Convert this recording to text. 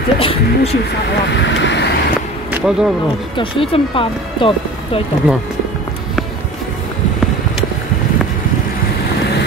Mučim sa ovako. Pa dobro. Kašljucam, pa to je to. No.